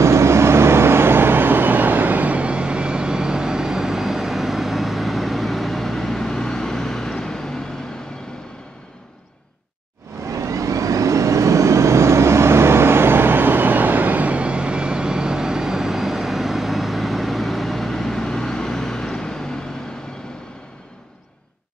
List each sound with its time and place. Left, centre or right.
0.0 s vehicle: right; by 7.6 s centre
10.2 s vehicle: right; by 19.6 s centre